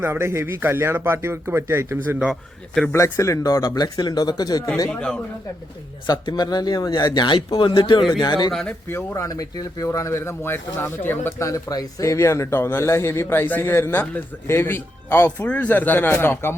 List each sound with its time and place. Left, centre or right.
0.0 s speech: right
2.2 s speech: centre
2.9 s speech: left
4.9 s speech: centre
6.1 s speech: left
8.2 s speech: left
8.9 s speech: left
9.1 s a man's voice: left
11.3 s a man's voice: left
11.7 s speech: left
12.0 s a man's voice: left